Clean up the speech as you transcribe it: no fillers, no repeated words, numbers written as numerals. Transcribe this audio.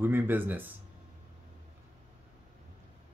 We mean business.